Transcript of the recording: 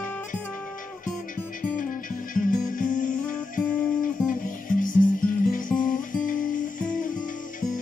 (no speech)